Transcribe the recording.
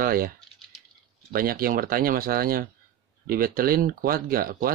Ya. Banyak yang bertanya masalahnya, di battlein kuat gak? Kuat.